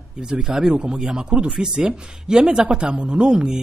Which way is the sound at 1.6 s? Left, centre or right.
Centre.